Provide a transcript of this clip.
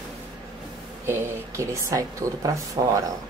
Que ele sai tudo pra fora, ó.